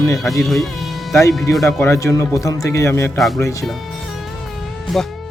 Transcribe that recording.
হাজির হই। তাই ভিডিওটা করার জন্য প্রথম থেকেই আমি একটা আগ্রহী ছিলাম। বাহ।